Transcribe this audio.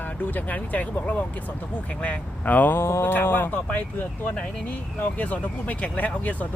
ดูจากงานวิจัยเขาบอกละอองเกสรตัวผู้แข็งแรง อ๋อ ผมก็กะว่าต่อไปเผื่อตัวไหนในนี้เราเกสรตัวผู้ไม่แข็งแรงเอาเกสร